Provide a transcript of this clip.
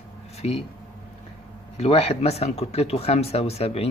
في الواحد مثلا كتلته 75.